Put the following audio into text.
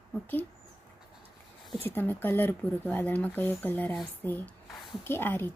Okay, પછી તમે colour પૂરો કે વાદળમાં કયો કલર આવશે. ઓકે, આ રીતે.